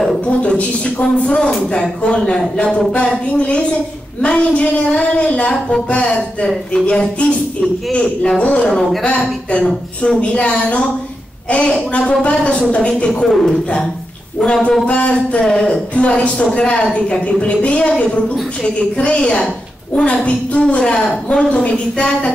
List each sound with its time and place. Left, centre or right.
0.3 s a woman's voice: left
13.3 s a man's voice: centre
14.4 s a woman's voice: centre
15.7 s a woman's voice: left
20.7 s a woman's voice: centre